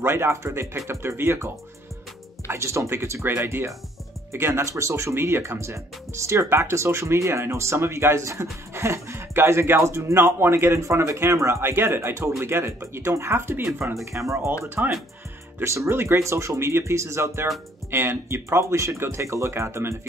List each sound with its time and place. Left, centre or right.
0.0 s speech: right
14.8 s speech: right
15.6 s speech: right